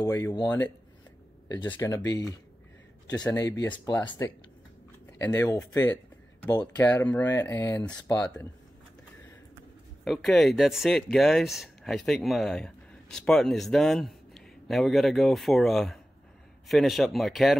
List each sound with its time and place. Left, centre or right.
0.0 s speech: centre
5.2 s speech: centre
10.0 s speech: centre